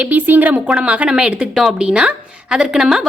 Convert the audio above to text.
ஏபிசிங்கிற முக்கோணமாக நம்ம எடுத்துக்கிட்டோம் அப்படின்னா அதற்கு நம்ம